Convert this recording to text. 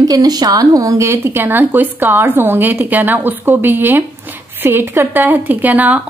के निशान होंगे, ठीक है ना, कोई स्कार्स होंगे, ठीक है ना, उसको भी ये फेड करता है, ठीक है ना।